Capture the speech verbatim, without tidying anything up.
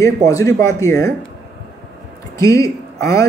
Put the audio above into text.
एक पॉजिटिव बात यह है कि आज।